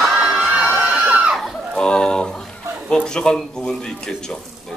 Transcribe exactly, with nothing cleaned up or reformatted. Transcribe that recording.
어, 뭐 부족한 부분도 있겠죠. 네.